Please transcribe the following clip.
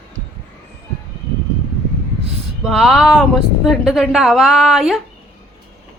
वा, मस्त थंड थंड हवा. या.